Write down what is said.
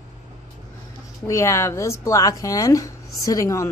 We have this black hen sitting on